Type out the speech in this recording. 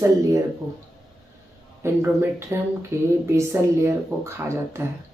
Layer को, endometrium के basal layer को खा जाता है।